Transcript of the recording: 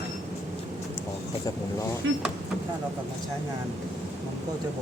อ๋อเขาจะหมุนล้อ ถ้าเรากลับมาใช้งาน มันก็จะ